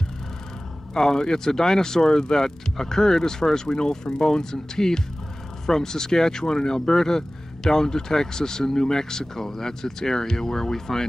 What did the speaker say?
It's a dinosaur that occurred, as far as we know from bones and teeth, from Saskatchewan and Alberta down to Texas and New Mexico. That's its area where we find